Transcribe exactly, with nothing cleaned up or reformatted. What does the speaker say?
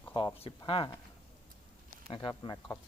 ขอบ สิบห้า นะครับแม็กขอบ